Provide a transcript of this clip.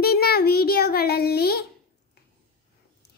ಮುಂದಿನ ವಿಡಿಯೋಗಳಲ್ಲಿ.